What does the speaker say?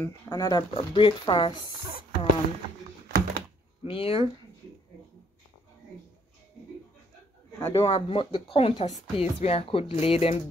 Another breakfast meal. I don't have the counter space where I could lay them.